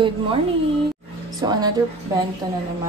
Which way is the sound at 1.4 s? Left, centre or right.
Centre.